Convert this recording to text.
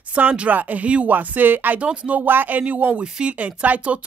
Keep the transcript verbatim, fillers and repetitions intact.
Sandra Ehiwa say, I don't know why anyone will feel entitled to.